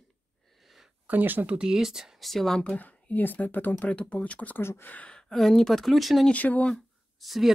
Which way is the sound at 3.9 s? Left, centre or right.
Left.